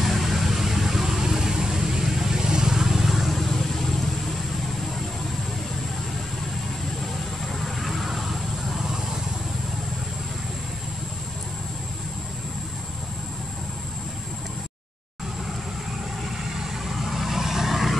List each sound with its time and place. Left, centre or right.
0.0 s vehicle: centre
7.5 s vehicle: centre
16.9 s vehicle: centre